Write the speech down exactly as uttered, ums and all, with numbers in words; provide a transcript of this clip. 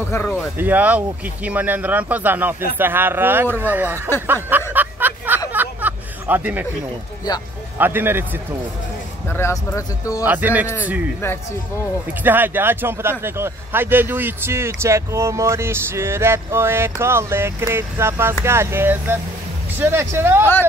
Harrohet. Ja, u kikimën e ndrën, po zanatin se harrën. Kur valla. A di me knu? Ja. A di me recitu? Me re, as me recitu. A di me këcy? Me këcy, po. Këte hajde, hajde që unë për ta të. Hajde luj qyqe, ku mori shyret, o e kolle, krejt sa pas galezet. Shyre, shyre, o.